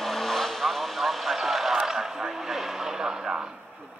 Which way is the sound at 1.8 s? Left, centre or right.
Centre.